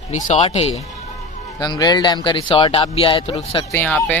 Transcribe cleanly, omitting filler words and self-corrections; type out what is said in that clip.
Resort है ये Gangrel dam का रिसोर्ट। आप भी आए तो रुक सकते हैं यहाँ पे।